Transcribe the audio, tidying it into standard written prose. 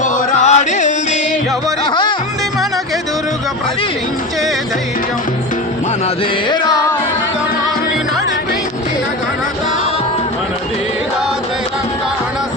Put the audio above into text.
పోరాడింది. ఎవరి ఉంది మనకెదురుగా ప్రశ్నించే ధైర్యం? మనదేరా. ఉద్యమాన్ని నడిపించిన ఘనత మనదేరా తెలంగాణ.